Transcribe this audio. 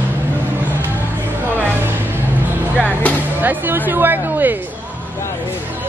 Let's see what you're working with.